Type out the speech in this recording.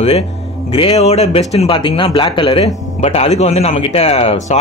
கிரேவோட பெஸ்ட்டுன்னு பார்த்தீங்கன்னா Black colour. But அதுக்கு வந்து நம்மக்கிட்ட.